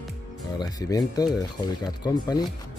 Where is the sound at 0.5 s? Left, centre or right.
Centre.